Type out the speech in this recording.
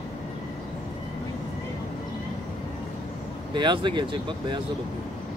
Beyaz da gelecek bak, beyaz da bakıyor.